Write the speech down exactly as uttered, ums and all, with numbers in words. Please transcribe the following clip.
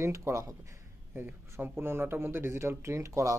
Print করা হবে। এই যে সম্পূর্ণ ওড়নাটার মধ্যে ডিজিটাল প্রিন্ট করা।